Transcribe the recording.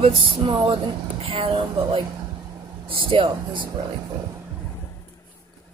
Bit smaller than Adam, but like, still, he's really cool.